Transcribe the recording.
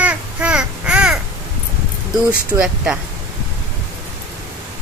দুষ্টু একটা।